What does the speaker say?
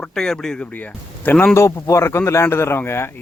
புரட்டை எப்படி இருக்கு? அப்படியே தென்னந்தோப்பு போடுறதுக்கு வந்து லேண்டு தர்றவங்க.